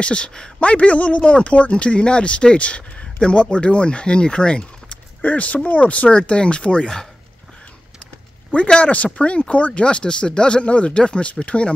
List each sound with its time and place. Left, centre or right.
0.0 s speech: left
0.6 s speech: left
5.2 s speech: left
8.8 s speech: left